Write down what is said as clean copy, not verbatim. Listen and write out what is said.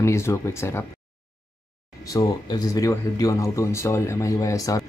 Let me just do a quick setup. So if this video helped you on how to install MIUISR,